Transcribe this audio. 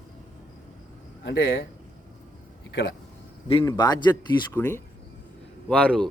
అంటే ఇక్కడ దీన్ని బాధ్యత తీసుకుని వారు.